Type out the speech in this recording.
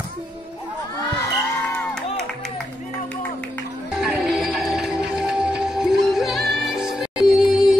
You rush me.